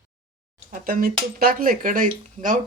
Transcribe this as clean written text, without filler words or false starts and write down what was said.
आता मी तूप टाकलंय कढईत. गाव.